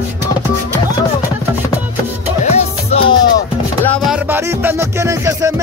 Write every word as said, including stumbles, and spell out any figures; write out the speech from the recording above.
Eso. La Barbarita no quieren que se